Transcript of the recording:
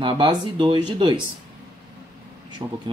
Na base 2 de 2. Deixa um pouquinho.